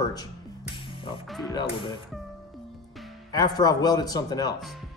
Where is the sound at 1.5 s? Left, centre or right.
Centre.